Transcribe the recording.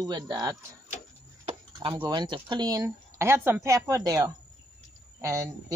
With that, I'm going to clean. I had some pepper there, and